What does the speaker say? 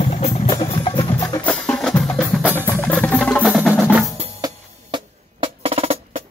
(no speech)